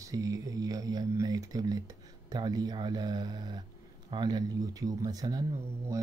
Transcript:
يا اما يكتب لي تعليق على اليوتيوب مثلا.